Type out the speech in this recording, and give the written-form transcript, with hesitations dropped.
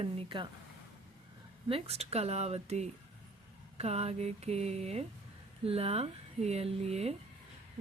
Kannika. Next Kalavati. ಕಾಗೆ KA ಲ LA.